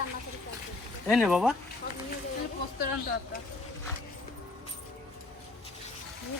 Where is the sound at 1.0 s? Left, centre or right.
Centre.